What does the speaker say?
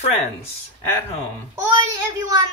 Friends at home. Or if you want.